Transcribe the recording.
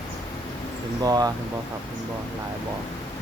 เห็นบ่ เห็นบ่ครับ เห็นบ่ หลายบ่